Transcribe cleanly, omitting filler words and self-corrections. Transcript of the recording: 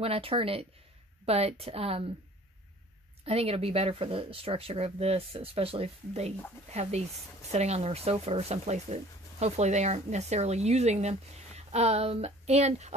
When I turn it, but I think it'll be better for the structure of this, especially if they have these sitting on their sofa or someplace that hopefully they aren't necessarily using them. And